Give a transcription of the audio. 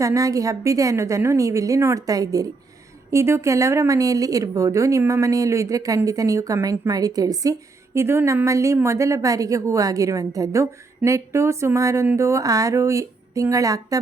ಚೆನ್ನಾಗಿ ಹಬ್ಬಿದೆ ಅನ್ನೋದನ್ನು ನೀವಿಲ್ಲಿ ನೋಡ್ತಾ ಇದ್ದೀರಿ. ಇದು ಕೆಲವರ ಮನೆಯಲ್ಲಿ ಇರ್ಬೋದು, ನಿಮ್ಮ ಮನೆಯಲ್ಲೂ ಇದ್ದರೆ ಖಂಡಿತ ನೀವು ಕಮೆಂಟ್ ಮಾಡಿ ತಿಳಿಸಿ. ಇದು ನಮ್ಮಲ್ಲಿ ಮೊದಲ ಬಾರಿಗೆ ಹೂವಾಗಿರುವಂಥದ್ದು. ನೆಟ್ಟು ಸುಮಾರೊಂದು 6 ತಿಂಗಳಾಗ್ತಾ.